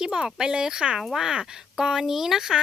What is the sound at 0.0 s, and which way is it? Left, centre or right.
Speech, centre.